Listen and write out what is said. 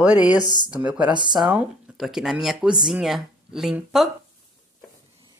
Amores do meu coração, tô aqui na minha cozinha limpa.